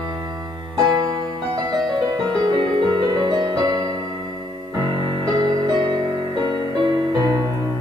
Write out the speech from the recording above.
(no speech)